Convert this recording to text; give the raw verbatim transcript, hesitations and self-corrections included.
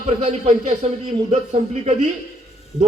परिषद आणि पंचायत समितीची मुदत संपली कधी?